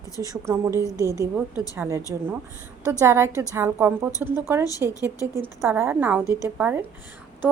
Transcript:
কিছু শুকনো মরিচ দিয়ে দিব একটু ঝালের জন্য। তো যারা একটু ঝাল কম পছন্দ করেন সেই ক্ষেত্রে কিন্তু তারা নাও দিতে পারেন। তো।